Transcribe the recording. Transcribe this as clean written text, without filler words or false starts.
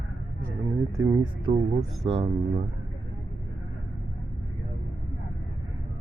Знамените місто Лозанна.